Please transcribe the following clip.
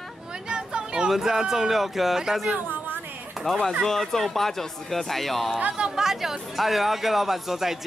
我们这样中6颗，但是老板说中80、90颗才有。要中80、90。他有要跟老板说再见。